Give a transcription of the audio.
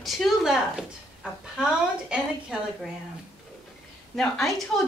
Two left, a pound and a kilogram. Now I told